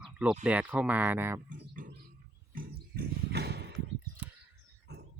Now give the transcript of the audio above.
หลบแดดเข้ามานะครับ